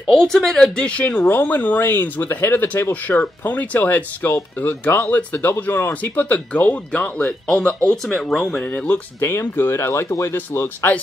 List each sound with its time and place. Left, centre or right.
0.1 s speech: centre; by 10.9 s left